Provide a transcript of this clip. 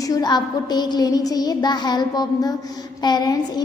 Should आपको take लेनी चाहिए, the help of the parents.